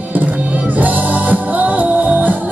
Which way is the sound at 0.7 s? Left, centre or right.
Right.